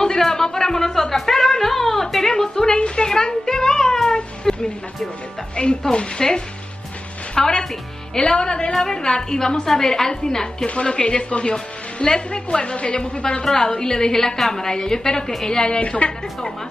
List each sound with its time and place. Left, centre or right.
0.2 s a sound: centre
3.4 s cat: centre
5.6 s a woman's voice: left
10.7 s a woman's voice: left
15.8 s a woman's voice: left